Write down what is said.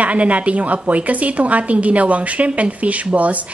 Na natin yung apoy kasi itong ating ginawang shrimp and fish balls.